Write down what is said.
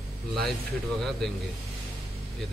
Live feed वगैरह देंगे। ये।